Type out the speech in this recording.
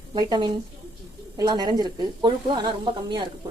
Vitamin எல்லாம் நிறைஞ்சிருக்கு. கொழுப்பு ஆனால் ரொம்ப கம்மியாக இருக்குது.